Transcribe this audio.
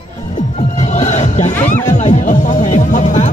Trận tiếp theo là giữa con hẹp 08.